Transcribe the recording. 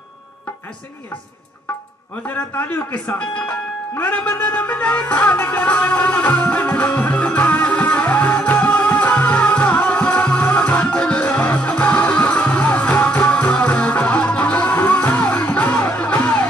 ऐसे नहीं, ऐसे। और जरा तालियों के साथ। नरम नरम ले घाल गरम गरम माखन रोट में।